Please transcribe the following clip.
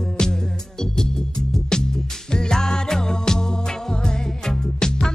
Lord, oh.